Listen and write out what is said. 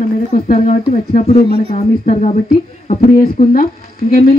మీదకి వస్తారు కాబట్టి వచ్చినప్పుడు మనకు హామీ ఇస్తారు కాబట్టి అప్పుడు చేసుకుందాం. ఇంకేమి.